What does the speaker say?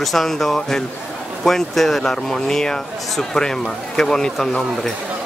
Cruzando el Puente de la Armonía Suprema. Qué bonito nombre.